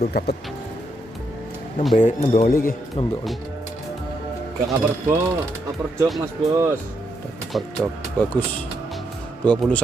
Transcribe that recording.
Dapet. Nembe oli ki, nembe oli. Udah cover box, cover jok Mas Bos. Cover jok bagus. 21.